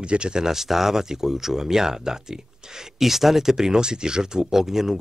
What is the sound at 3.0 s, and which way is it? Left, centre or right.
Speech, centre.